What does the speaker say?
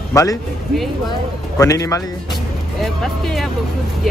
Mali? Oui. Kwa nini Mali? Parce qu'il y a beaucoup de